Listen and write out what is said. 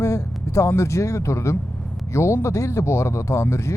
Bir tamirciye götürdüm. Yoğun da değildi bu arada tamirci.